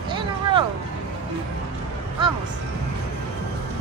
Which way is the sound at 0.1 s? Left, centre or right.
Centre.